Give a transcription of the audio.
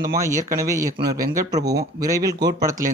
ஏற்கனவே இயக்குனர் வெங்கட் பிரபுவும் விரைவில் கோட் படத்துல.